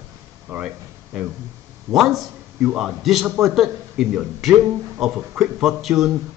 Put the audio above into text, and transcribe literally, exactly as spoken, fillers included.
All right. And once you are disappointed in your dream of a quick fortune.